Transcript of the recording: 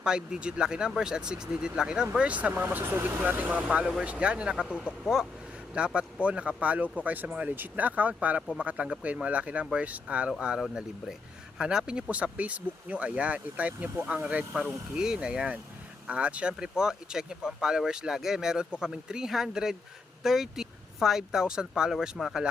5-digit lucky numbers at 6-digit lucky numbers sa mga masusugid po nating mga followers dyan na nakatutok po. Dapat po nakapollow po kayo sa mga legit na account para po makatanggap kayo ng mga lucky numbers araw-araw na libre. Hanapin niyo po sa Facebook nyo, ayan, i-type niyo po ang Red Parunquin, ayan. At syempre po, i-check niyo po ang followers lagi. Meron po kaming 335,000 followers mga